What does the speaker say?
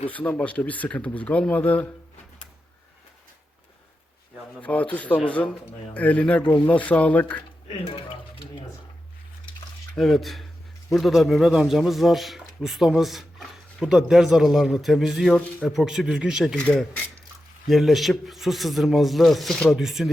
Dolgusundan başka bir sıkıntımız kalmadı. Fatih ustamızın eline koluna sağlık. Eyvallah. Evet. Burada da Mehmet amcamız var. Ustamız. Bu da derz aralarını temizliyor. Epoksi düzgün şekilde yerleşip su sızdırmazlığı sıfıra düşsün.